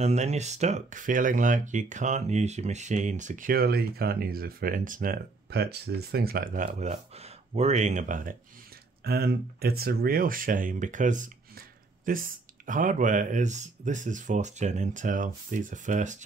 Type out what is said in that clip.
And then you're stuck feeling like you can't use your machine securely, you can't use it for internet purchases, things like that, without worrying about it. And it's a real shame because this hardware is, this is 4th gen Intel, these are 1st